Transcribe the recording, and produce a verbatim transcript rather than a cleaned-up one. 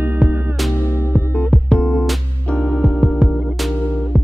(no speech)